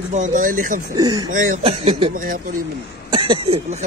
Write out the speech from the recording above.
طالع لي خمسة ما غيهبطوش لي، ما غيهبطوا لي مني.